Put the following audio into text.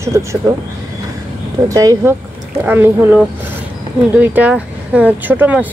ছোট ছোট। তো যাই হোক, আমি হলো দুইটা ছোট মাছ।